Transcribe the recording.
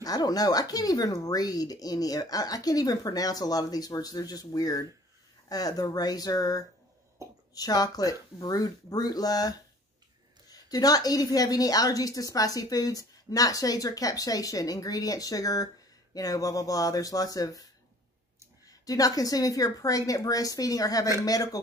I don't know. I can't even read any of, I can't even pronounce a lot of these words. They're just weird. The Razor, chocolate, Brutla. Do not eat if you have any allergies to spicy foods, nightshades, or capsaicin. Ingredient, sugar, you know, blah, blah, blah. There's lots of... Do not consume if you're pregnant, breastfeeding, or have a medical